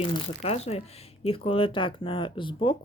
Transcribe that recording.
Заказую. Їх коли так збоку.